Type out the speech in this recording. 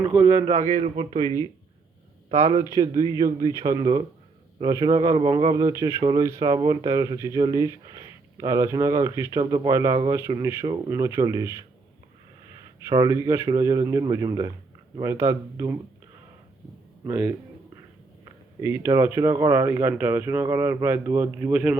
কল্যাণ রাগের উপর তৈরি। তাল হচ্ছে 2+2 ছন্দ। রচনাকাল বঙ্গাব্দ হচ্ছে 16ই শ্রাবণ 1346, আর রচনাকাল খ্রিস্টাব্দ 1 আগস্ট 1939। স্বরলিপিকার সুরজরঞ্জন মজুমদার। মানে তার মানে এইটা রচনা করার, এই গানটা রচনা করার প্রায় 2 বছর।